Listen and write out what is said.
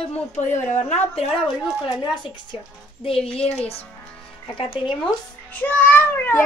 Hemos podido grabar nada, pero ahora volvemos con la nueva sección de videos y eso. Acá tenemos. Yo abro. Y